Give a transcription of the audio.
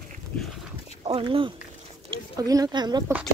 और ना अभी ना कैमरा पकड़।